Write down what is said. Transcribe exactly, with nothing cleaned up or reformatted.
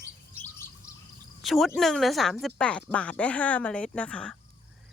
ชุดหนึ่งเนี่ยสามสิบแปดบาทได้ห้าเมล็ดนะคะ